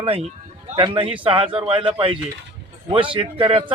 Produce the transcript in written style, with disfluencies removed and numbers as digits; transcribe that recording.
नाही, त्यांनाही 6,000 व्हायला पाहिजे व शेतकऱ्याचा.